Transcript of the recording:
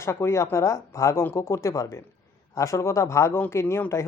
আশা করি আপনারা ভাগ অঙ্ক করতে পারবেন। আসল কথা, ভাগ অঙ্কের নিয়মটাই।